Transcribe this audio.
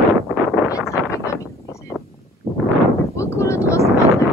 Jetzt hat man, glaube ich, gut gesehen. Urcooler draußen.